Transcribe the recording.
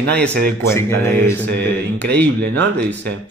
Nadie se dé cuenta, le dice. Increíble, ¿no? Le dice.